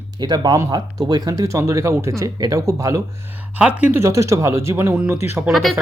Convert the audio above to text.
এটা বাম হাত, তবু এখান থেকে চন্দ্ররেখা উঠেছে, এটাও খুব ভালো। হাত কিন্তু যথেষ্ট ভালো, জীবনে উন্নতি, সফলতা।